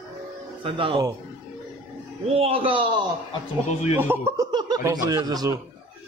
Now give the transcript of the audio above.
三张哦。我靠！啊，怎么都是月之书？都是月之书。